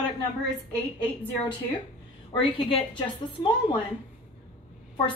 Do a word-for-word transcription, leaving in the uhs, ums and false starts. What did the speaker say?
Product number is eight eight zero two, or you could get just the small one for